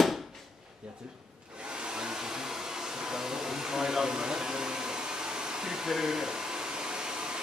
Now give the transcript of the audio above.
Yatır. Aynı şekilde sırtlarını İsmail abi triplere veriyor.